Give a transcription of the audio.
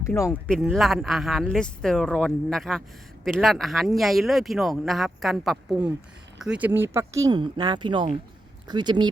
พี่น้องเป็นร้านอาหาร restaurant นะคะ เป็นร้านอาหารใหญ่เลยพี่น้องนะครับ การปรับปรุงคือจะมี parking นะพี่น้อง คือจะมี